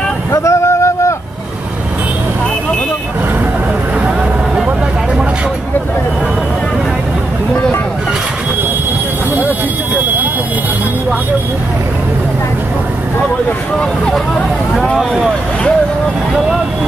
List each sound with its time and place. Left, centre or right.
0.3 s vehicle: left